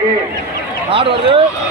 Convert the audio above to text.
மாடு வருது.